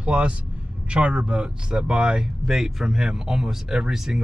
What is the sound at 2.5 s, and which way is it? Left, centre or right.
Speech, centre.